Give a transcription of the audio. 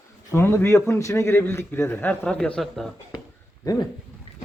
Sonunda bir yapının içine girebildik birader. Her taraf yasak daha. Değil mi?